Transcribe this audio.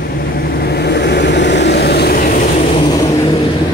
(no speech)